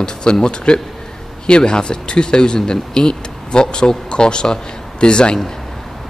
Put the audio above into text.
To Flynn Motor Group. Here we have the 2008 Vauxhall Corsa Design.